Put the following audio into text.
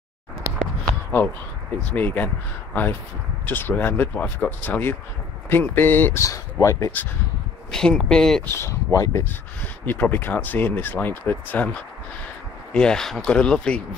Oh, it's me again. I've just remembered what I forgot to tell you. Pink bits, white bits, pink bits, white bits. You probably can't see in this light, but yeah, I've got a lovely